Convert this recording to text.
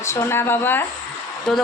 সোনা বাবা।